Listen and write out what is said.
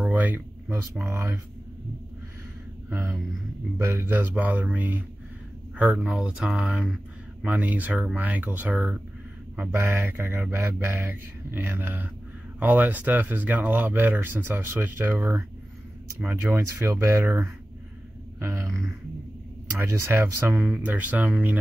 Overweight most of my life, but it does bother me, hurting all the time. My knees hurt, my ankles hurt, my back, I got a bad back, and all that stuff has gotten a lot better since I've switched over. My joints feel better. I just have some, there's some, you